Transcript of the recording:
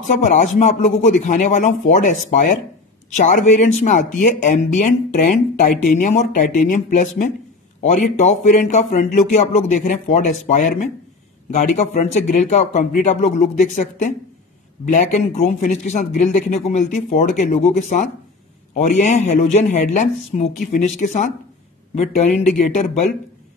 सब पर आज मैं आप लोगों को दिखाने वाला हूं Ford Aspire. चार वेरिएंट्स में आती है, ambient, trend, titanium और टाइटेनियम प्लस में। और ये टॉप वेरिएंट का फ्रंट लुक ही आप लोग देख रहे हैं फोर्ड एस्पायर में। गाड़ी का फ्रंट से ग्रिल का कंप्लीट आप लोग लुक देख सकते हैं। Black and Chrome finish के साथ ग्रिल देखने को मिलती है फोर्ड के लोगों के साथ। और ये है halogen headlamp smoky finish के साथ with turn indicator bulb.